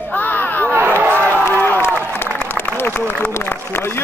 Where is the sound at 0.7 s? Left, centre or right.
Right.